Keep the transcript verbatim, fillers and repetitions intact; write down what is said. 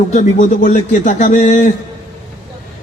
লোকটা বিপদে পড়লে কে তাকাবে?